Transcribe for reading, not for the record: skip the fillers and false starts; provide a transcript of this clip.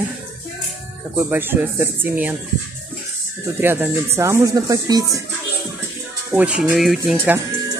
Какой большой ассортимент. Тут рядом винца можно попить. Очень уютненько.